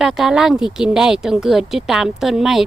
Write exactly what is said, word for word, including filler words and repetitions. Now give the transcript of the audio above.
ปะการังที่กินได้ต้องเกิดอยู่ตามต้นไม้